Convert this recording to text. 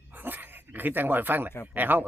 คือจั่งบ่อยฟังแหละ ครับ ไอ้เฮา